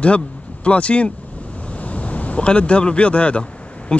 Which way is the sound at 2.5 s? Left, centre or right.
Left.